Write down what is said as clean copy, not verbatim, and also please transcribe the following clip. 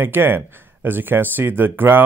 Again, as you can see, the ground.